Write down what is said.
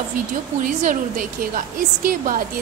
Video पूरी ज़रूर देखिएगा। इसके बाद ये।